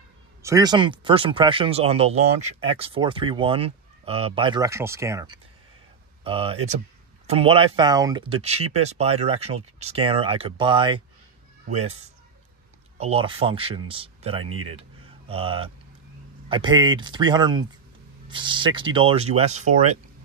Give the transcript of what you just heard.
So here's some first impressions on the Launch X431 bidirectional scanner. It's from what I found, the cheapest bidirectional scanner I could buy with a lot of functions that I needed. I paid $360 US for it.